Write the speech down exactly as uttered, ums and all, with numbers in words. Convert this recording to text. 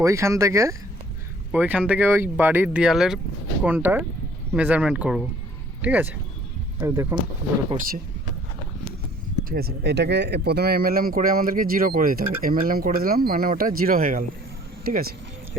ওইখান থেকে ওইখান থেকে ওই বাড়ির দেয়ালের কোনটা মেজারমেন্ট করব, ঠিক আছে? এই দেখুন কী করে করছি, ঠিক আছে? এটাকে প্রথমে এমএলএম করে আমাদেরকে জিরো করে দিতে হবে। এমএলএম করে দিলাম মানে ওটা জিরো হয়ে গেল, ঠিক আছে?